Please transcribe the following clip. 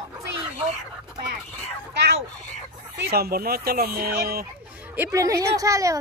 4 6 8 9 Xong bọn nó cho là mua. Ít lên hay cha liền.